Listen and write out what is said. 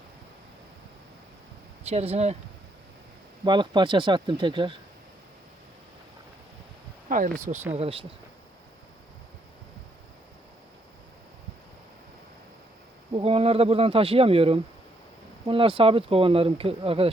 İçerisine balık parçası attım tekrar. Hayırlısı olsun arkadaşlar. Bu kovanları da buradan taşıyamıyorum. Bunlar sabit kovanlarım arkadaşlar.